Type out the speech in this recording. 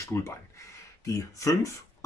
Stuhlbein. Die 5.